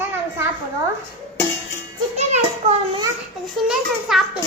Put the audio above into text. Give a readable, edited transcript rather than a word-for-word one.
நாங்கள் சாப்பிட்றோம். Chicken rice குழம்புலாம் சின்ன வயசுல சாப்பிட்டீங்க.